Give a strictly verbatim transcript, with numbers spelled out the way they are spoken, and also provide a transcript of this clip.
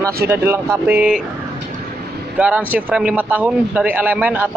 Sudah dilengkapi garansi frame lima tahun dari elemen atau.